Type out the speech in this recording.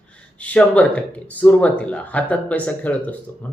100% सुरुवातीला हातात पैसा खेळत असतो. म्हणून.